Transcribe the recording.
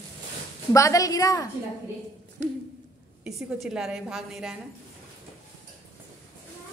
बादल गिरा। इसी को चिल्ला रहे, भाग नहीं रहा है ना।